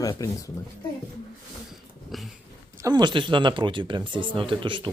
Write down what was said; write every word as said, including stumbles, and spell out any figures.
Я принесу. На. Та я А вы можете сюда напротив прям сесть на вот эту штуку.